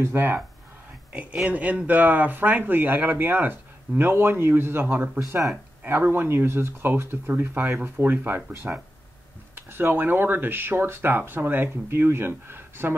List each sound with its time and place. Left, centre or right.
0.0 s speech: right
1.1 s speech: centre
9.6 s speech: right